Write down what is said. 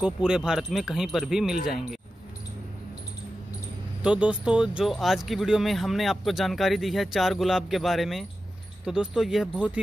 पूरे भारत में कहीं पर भी मिल जाएंगे। तो दोस्तों, जो आज की वीडियो में हमने आपको जानकारी दी है चार गुलाब के बारे में, तो दोस्तों यह बहुत ही